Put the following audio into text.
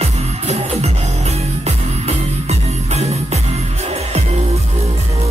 (no speech)